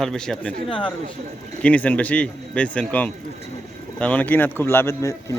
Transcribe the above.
হার বেশি আপনার? কিনা হার বেশি। কিনেছেন বেশি, বেচছেন কম, তার মানে কিনাত খুব লাভের।